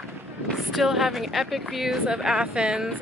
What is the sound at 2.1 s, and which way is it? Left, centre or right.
Speech, centre.